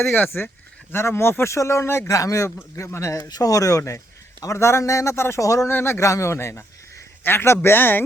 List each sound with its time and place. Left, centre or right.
0.0 s speech: left
2.0 s a man's voice: left
2.7 s a man's voice: left
5.6 s speech: left
6.1 s speech: left